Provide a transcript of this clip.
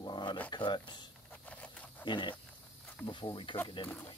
A lot of cuts in it before we cook it anyway.